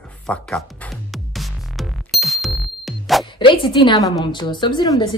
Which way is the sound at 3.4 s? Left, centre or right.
Centre.